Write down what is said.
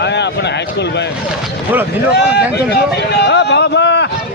આપણે હાઈસ્કૂલ ભાઈ. બોલો, ઢીલો કોણ ટેન્શન. બાબા.